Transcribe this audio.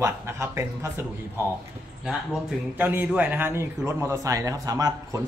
วัสดิ์นะครับ เป็นพัสดุหีบห่อนะฮะรวมถึงเจ้านี่ด้วยนะฮะนี่คือรถมอเตอร์ไซค์นะครับ สามารถขน